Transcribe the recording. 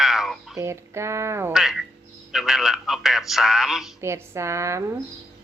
89 เอ้ย เออ แม่นละ เอา 83 83